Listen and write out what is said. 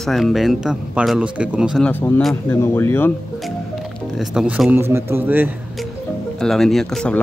En venta para los que conocen la zona de Nuevo León. Estamos a unos metros de la avenida Casablanca.